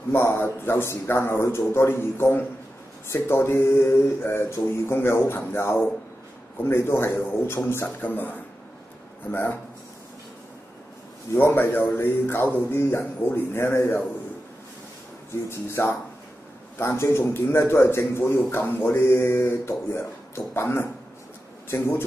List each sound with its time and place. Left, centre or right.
0.1 s a man's voice: left
8.0 s a man's voice: left
11.3 s a man's voice: left
15.5 s a man's voice: left